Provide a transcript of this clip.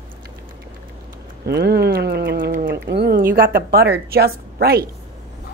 You got the butter just right.